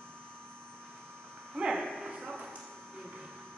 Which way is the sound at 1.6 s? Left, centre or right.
Centre.